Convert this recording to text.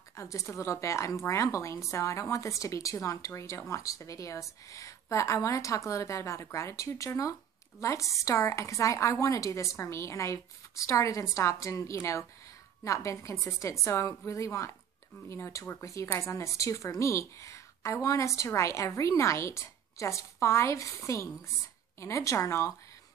Just a little bit. I'm rambling, so I don't want this to be too long to where you don't watch the videos. But I want to talk a little bit about a gratitude journal. Let's start, because I want to do this for me, and I've started and stopped and, you know, not been consistent. So I really want, you know, to work with you guys on this too. For me, I want us to write every night just 5 things in a journal.